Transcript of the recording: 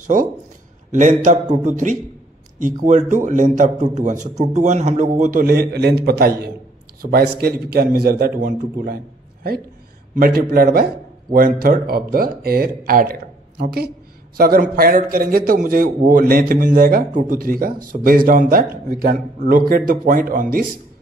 So length of 2 to 3 equal to length of 2 to 1. So 2 to 1 हम लोगों को तो length पता ही है. So by scale we can measure that 1 to 2 line, right? Multiplied by 1/3 of the air added. Okay. So अगर हम find out करेंगे तो मुझे वो लेंथ मिल जाएगा 2 to 3 का. So based on that we can locate the point on this.